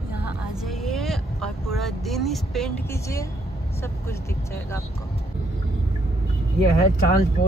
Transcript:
यहाँ आ जाइए और पूरा दिन ही स्पेंड कीजिए, सब कुछ दिख जाएगा आपको। ये है चांदपोल।